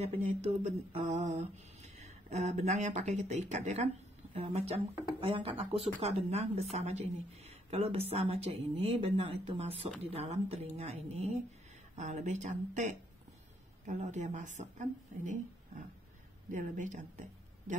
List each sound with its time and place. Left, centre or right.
0.0 s mantra: right
13.8 s speech: right